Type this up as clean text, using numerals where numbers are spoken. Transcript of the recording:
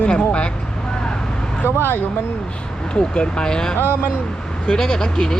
แคมแป๊ก ก็ว่าอยู่มัน ถูกเกินไปนะ เออมัน คือถ้าเกิดตั้งกี่นี้